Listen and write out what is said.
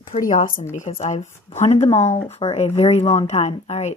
Pretty awesome because I've wanted them all for a very long time. Alright.